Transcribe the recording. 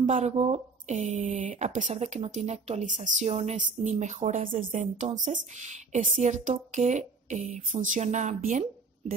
Embargo, a pesar de que no tiene actualizaciones ni mejoras desde entonces, es cierto que funciona bien.